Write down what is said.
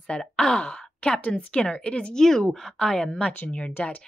Said, "Ah, Captain Skinner, it is you! I am much in your debt.